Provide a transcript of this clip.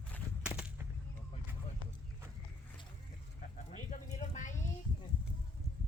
พรุ่งนี้ก็ไม่มีรถมาอีก